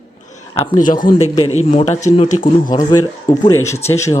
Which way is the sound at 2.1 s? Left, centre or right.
Left.